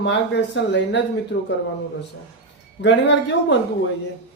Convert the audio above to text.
માર્ગદર્શન લઈને જ મિત્રો કરવાનું રહેશે. ઘણીવાર કેવું બનતું હોય છે?